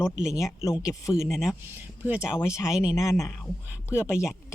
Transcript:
ถอะไรเงี้ยโรงเก็บฟืนนะเพื่อจะเอาไว้ใช้ในหน้าหนาว เพื่อประหยัด